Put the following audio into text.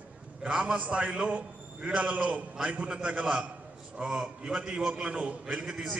గ్రామ స్థాయిలో క్రీడలలో నైపుణ్యత గల యువతి యువకులను వెలికితీసి.